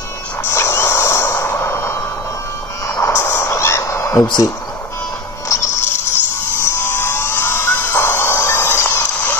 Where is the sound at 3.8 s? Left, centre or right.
Left.